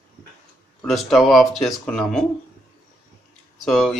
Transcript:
ఇప్పుడు stove off చేసుకున్నాము. So.